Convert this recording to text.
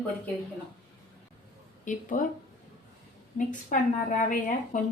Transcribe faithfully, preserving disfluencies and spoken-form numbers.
கொதிக்க வைக்கணும். இப்போது மிக்ஸ் பண்ண ரவையை கொஞ்சம்.